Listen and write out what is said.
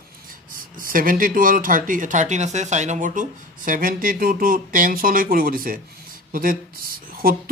72 আৰু 13 আছে। 4 নম্বৰটো 72টো টেন্সলৈ কৰিব দিছে। গতিকে 70।